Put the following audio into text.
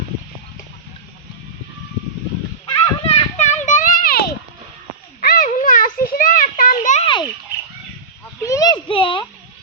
এই হুনু, একটা আম দে রে। এই হুনু, আসিস রে, একটা আম দে। Please they.